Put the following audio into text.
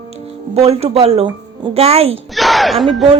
বল্টু বলল, গাই। আমি।